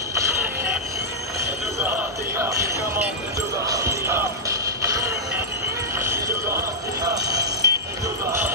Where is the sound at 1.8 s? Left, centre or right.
Centre.